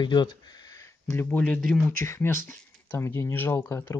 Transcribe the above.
Идет для более дремучих мест, там, где не жалко отрывать.